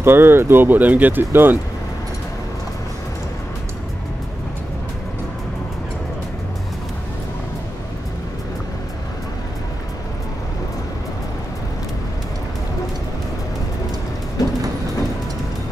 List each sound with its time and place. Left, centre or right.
0.0 s speech: right
14.4 s train: left